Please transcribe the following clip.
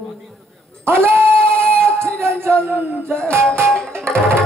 अलख निरंजन जय।